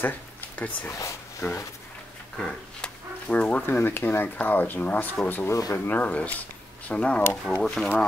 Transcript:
Sit. Good sit. Good. Good. We were working in the canine college and Roscoe was a little bit nervous, so now we're working around.